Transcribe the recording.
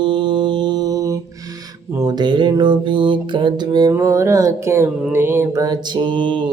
মোদের নবী কাঁদবে মোরা কেমনে বাঁচি।